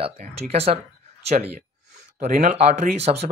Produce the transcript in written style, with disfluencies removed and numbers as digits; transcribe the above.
जाते हैं। ठीक है सर, चलिए तो रीनल आर्टरी सबसे।